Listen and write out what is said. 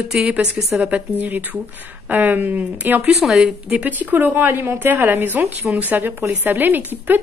Parce que ça va pas tenir et tout. Et en plus, on a des petits colorants alimentaires à la maison qui vont nous servir pour les sablés, mais qui